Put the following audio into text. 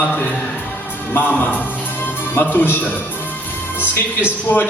Мати, мама, матуся. Скільки спогадів.